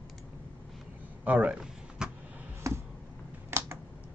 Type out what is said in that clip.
All right.